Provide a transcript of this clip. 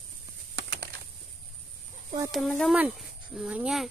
Wah teman-teman, semuanya.